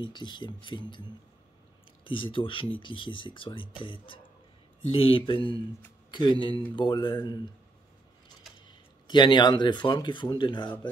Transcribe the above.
Empfinden, diese durchschnittliche Sexualität leben können wollen, die eine andere Form gefunden haben.